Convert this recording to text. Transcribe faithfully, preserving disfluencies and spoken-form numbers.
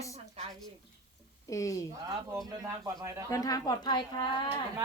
ทางไกล เอ ครับผมเดินทางปลอดภัยนะ เดินทางปลอดภัยค่ะ